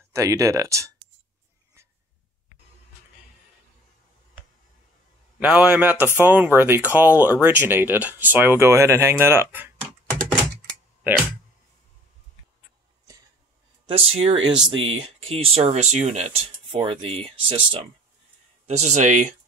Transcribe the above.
that you did it. Now I am at the phone where the call originated, so I will go ahead and hang that up. There. This here is the key service unit for the system. This is a